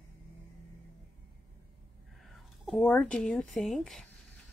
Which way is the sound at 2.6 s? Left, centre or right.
Centre.